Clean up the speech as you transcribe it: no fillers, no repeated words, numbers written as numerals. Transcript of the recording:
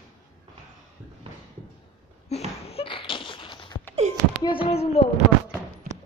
Io sono sull'Orbot.